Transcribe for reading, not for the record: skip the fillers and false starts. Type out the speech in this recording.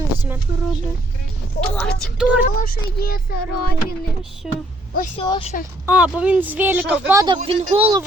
Візьмемо. Робу. Тортик, тортик. Ось є царапины. Ось. Ось оше. А, бо він з велика впадав, він голову.